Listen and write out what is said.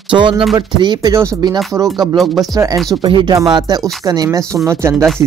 So number 3 पे जो सबीना फरूक का blockbuster and superhit drama आता है उसका नेम है सुनो चंदा।